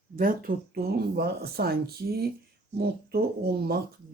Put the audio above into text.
Ve tuttuğum sanki mutlu olmak.